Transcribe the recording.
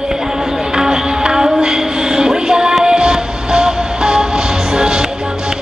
Out, out. We can light it up, up, up. So.